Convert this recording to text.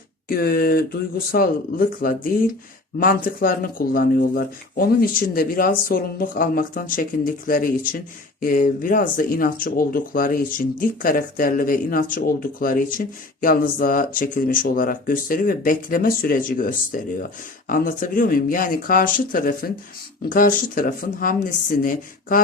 Duygusallıkla değil, mantıklarını kullanıyorlar. Onun için de biraz sorumluluk almaktan çekindikleri için, biraz da inatçı oldukları için, dik karakterli ve inatçı oldukları için yalnızlığa çekilmiş olarak gösteriyor ve bekleme süreci gösteriyor. Anlatabiliyor muyum? Yani karşı tarafın hamlesini,